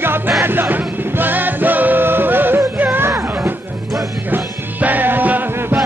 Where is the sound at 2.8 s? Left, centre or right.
Right.